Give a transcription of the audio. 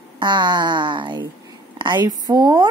I. I for.